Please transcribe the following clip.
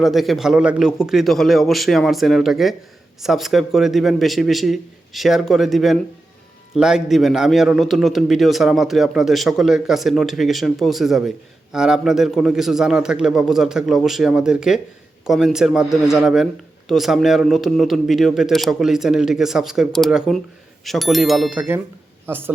দেখে ভালো লাগলে, উপকৃত হলে অবশ্যই আমার চ্যানেলটাকে সাবস্ক্রাইব করে দিবেন, বেশি বেশি শেয়ার করে দিবেন, লাইক দিবেন। আমি আরও নতুন নতুন ভিডিও ছাড়া মাত্রই আপনাদের সকলের কাছে নোটিফিকেশন পৌঁছে যাবে। আর আপনাদের কোনো কিছু জানার থাকলে বা বোঝার থাকলে অবশ্যই আমাদেরকে কমেন্টসের মাধ্যমে জানাবেন। তো সামনে আরও নতুন নতুন ভিডিও পেতে সকলেই চ্যানেলটিকে সাবস্ক্রাইব করে রাখুন। সকলেই ভালো থাকেন। আসসালাম।